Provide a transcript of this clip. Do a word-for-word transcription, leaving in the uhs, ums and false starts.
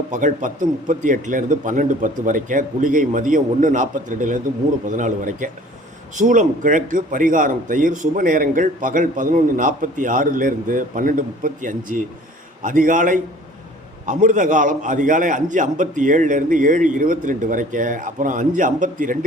பகல் பத்து முப்பத்தி எட்டுலேருந்து பன்னெண்டு பத்து வரைக்கும். குளிகை மதியம் ஒன்று நாற்பத்தி ரெண்டுலேருந்து மூணு பதினாலு வரைக்கும். சூலம் கிழக்கு, பரிகாரம் தயிர். சுப நேரங்கள் பகல் பதினொன்று நாற்பத்தி ஆறுலேருந்து பன்னெண்டு முப்பத்தி அஞ்சு. அதிகாலை அமிர்த காலம் அதிகாலை அஞ்சு ஐம்பத்தி ஏழுலேருந்து ஏழு இருபத்தி ரெண்டு வரைக்கும். அப்புறம் அஞ்சு ஐம்பத்தி ரெண்டு.